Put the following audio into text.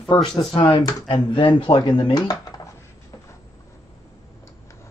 First this time, and then plug in the Mini.